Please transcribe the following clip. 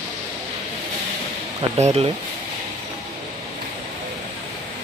కడ్డార్లు.